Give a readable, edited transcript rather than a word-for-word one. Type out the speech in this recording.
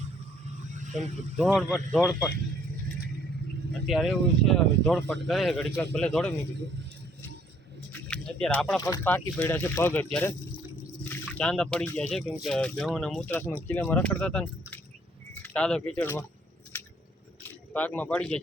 કેમ કે દોડપટ દોડપટ અત્યારે એવું છે, હવે દોડપટ કરે ઘડીક વાર ભલે દોડે. મેં કીધું અત્યારે આપણા પગ પાકી પડ્યા છે, પગ અત્યારે ચાંદા પડી ગયા છે, કેમ કે ભેહોના મૂત્રાસમાં ખીલામાં રખડતા હતા ને કાદવ કીચડમાં પાકમાં પડી ગયા.